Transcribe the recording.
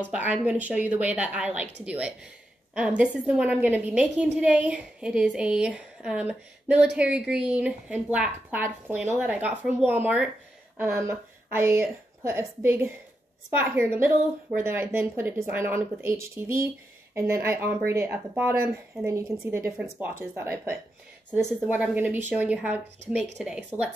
But I'm going to show you the way that I like to do it. This is the one I'm going to be making today. It is a military green and black plaid flannel that I got from Walmart. I put a big spot here in the middle where then I then put a design on with HTV, and then I ombre it at the bottom, and then you can see the different splotches that I put. So this is the one I'm going to be showing you how to make today. So let's